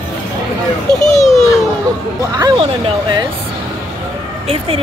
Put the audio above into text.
What I want to know is if they